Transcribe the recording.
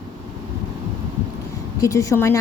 কিছু সময়।